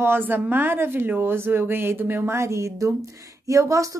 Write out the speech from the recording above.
Rosa maravilhoso, eu ganhei do meu marido. E eu gosto